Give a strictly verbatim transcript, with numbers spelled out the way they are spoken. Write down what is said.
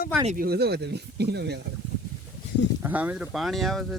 પાણી પીવું જો તમે, એનો મેળ આવે. હા મિત્રો, પાણી આવે છે.